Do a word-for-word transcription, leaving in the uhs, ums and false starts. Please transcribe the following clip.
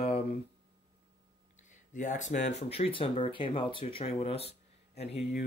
Um, the Axeman from Tree Timber came out to train with us, and he used.